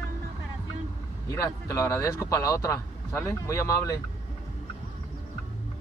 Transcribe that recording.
Mira, te lo agradezco para la otra, ¿sale? Muy amable.